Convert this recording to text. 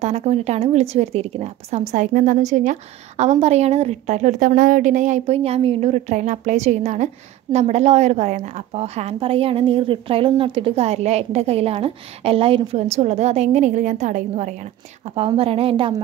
നടത്താനൊക്കെ വേണ്ടിയിട്ടാണ് വിളിച്ചു വരുത്തിയിരിക്കുന്നത്. അപ്പോൾ സംസാരിക്കുന്നത് എന്താണെന്ന് വെച്ച് കഴിഞ്ഞാൽ അവൻ പറയുകയാണ് റിട്രയൽ ഒരു തവണ ഡിനൈ ആയിപ്പോയി, ഞാൻ വീണ്ടും റിട്രയലിന് അപ്ലൈ ചെയ്യുന്നതാണ് നമ്മുടെ ലോയർ പറയുന്നത്. അപ്പോൾ ഹാൻ പറയുകയാണ് നീ റിട്രയലൊന്നും നടത്തിയിട്ട് കാര്യമില്ല, എന്റെ കയ്യിലാണ് എല്ലാ ഇൻഫ്ലുവൻസും ഉള്ളത്, അതെങ്ങനെയെങ്കിലും ഞാൻ തടയുമെന്ന് പറയുകയാണ്. അപ്പോൾ അവൻ പറയണത് എന്റെ അമ്മ.